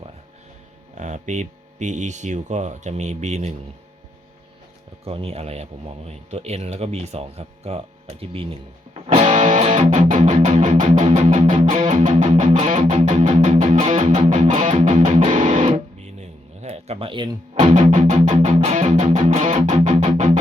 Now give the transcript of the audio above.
ว่า P EQ ก็จะมี B1 แล้วก็นี่อะไรอะผมมองไม่เห็นตัว N แล้วก็ B2 ครับ ก็ไปที่ B1 B1 แล้วถ้ากลับมา N